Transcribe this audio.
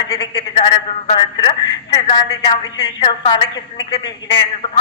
Öncelikle bizi aradığınızdan ötürü. Sizden ricam üçüncü şahıslarla kesinlikle bilgilerinizi